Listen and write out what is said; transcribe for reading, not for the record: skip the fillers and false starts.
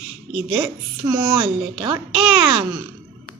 இது small letter M.